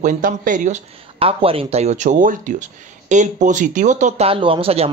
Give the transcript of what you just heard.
50 amperios a 48 voltios. El positivo total lo vamos a llamar.